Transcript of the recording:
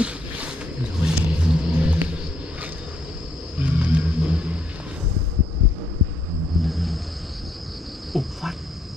Ủa, phát.